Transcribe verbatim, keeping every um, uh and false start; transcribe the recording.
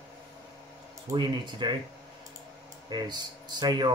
So what you need to do is say your